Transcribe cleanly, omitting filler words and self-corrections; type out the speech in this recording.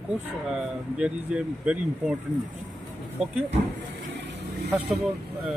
Of course, there is a very important meeting. Okay, first of all,